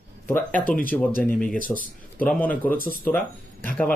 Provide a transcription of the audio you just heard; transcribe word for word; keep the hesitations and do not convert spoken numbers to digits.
তোরা এত নিচু পর্যায়ে নেমে গেছস, তোরা মনে করেছস তোরা ঢাকা।